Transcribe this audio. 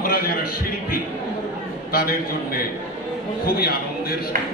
আমরা যারা শিল্পী তাদের জন্য খুবই আনন্দের।